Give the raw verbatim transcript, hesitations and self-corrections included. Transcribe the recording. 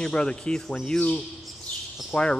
Your brother Keith, when you acquire